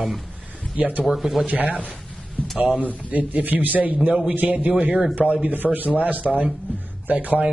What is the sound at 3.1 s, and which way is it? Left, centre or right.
Speech, right.